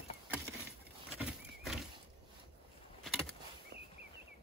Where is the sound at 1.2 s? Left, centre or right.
Centre.